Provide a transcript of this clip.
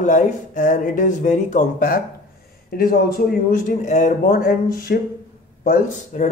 Life and it is very compact. It is also used in airborne and ship pulse.